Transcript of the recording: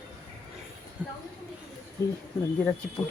ही मंदिराची.